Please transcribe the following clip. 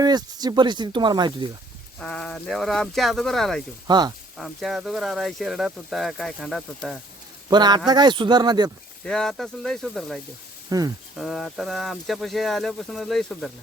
वेळेसची परिस्थिती तुम्हाला माहिती होती का? आल्यावर आमच्या अगोदर आलाय तो. आमच्या अगोदर आलाय, शेरडात होता, काय खांडात होता. पण आता काय सुधारणा देत? ते आता लय सुधारलाय तो. आता आमच्यापाशी आल्यापासून लय सुधारला.